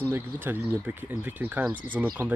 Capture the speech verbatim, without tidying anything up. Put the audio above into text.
So eine Gewitterlinie entwickeln kann, so eine